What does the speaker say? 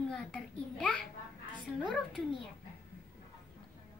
Bunga terindah di seluruh dunia.